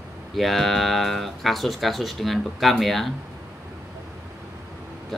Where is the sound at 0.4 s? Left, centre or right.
Centre.